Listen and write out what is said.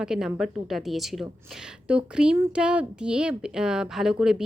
আমাকে নাম্বার 2টা দিয়েছিল। তো ক্রিমটা দিয়ে ভালো করে।